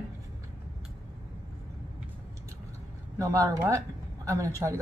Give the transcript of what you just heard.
No matter what, I'm going to try to